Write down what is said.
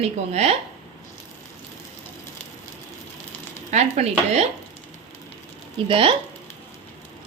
பண்ணிக்கோங்க. ஆட் பண்ணிவிட்டு இதை